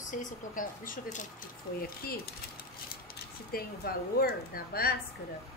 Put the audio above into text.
Sei se eu tô. Deixa eu ver quanto que foi aqui. Se tem o valor da máscara.